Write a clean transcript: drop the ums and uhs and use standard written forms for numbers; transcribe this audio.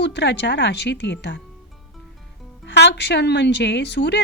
पुत्राच्या राशीत येतात. हा क्षण म्हणजे सूर्य.